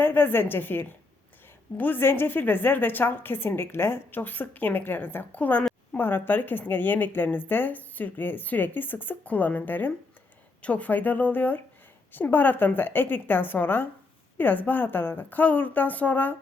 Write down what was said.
Ve zencefil. Bu zencefil ve zerdeçal kesinlikle çok sık yemeklerinizde kullanın. Baharatları kesinlikle yemeklerinizde sürekli, sürekli sık sık kullanın derim. Çok faydalı oluyor. Şimdi baharatlarımızı ekledikten sonra biraz baharatları da kavurduktan sonra.